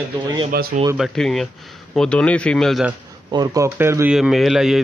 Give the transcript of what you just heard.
दो ही हैं बस, वो बैठी हुई हैं, वो दोनों ही फीमेल्स हैं। और कॉकटेल भी ये मेल है, ये।